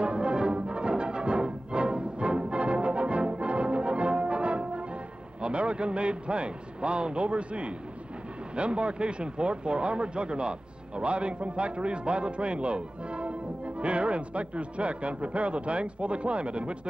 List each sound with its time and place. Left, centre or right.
0.0 s music: right
5.4 s a man's voice: right